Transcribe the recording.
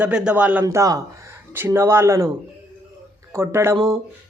పెద్ద వాళ్ళంతా చిన్నవాళ్ళను కొట్టడము.